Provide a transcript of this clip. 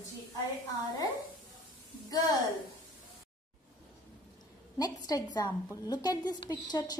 G-I-R-L, girl. Next example, look at this picture.